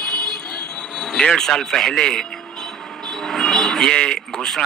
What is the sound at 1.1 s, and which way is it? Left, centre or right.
Speech, centre.